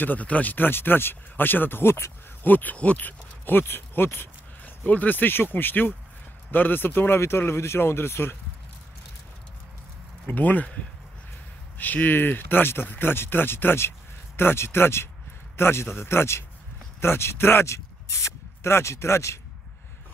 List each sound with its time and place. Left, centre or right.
0.0 s speech: left
2.4 s speech: left
4.8 s speech: left
10.2 s speech: left
11.8 s speech: left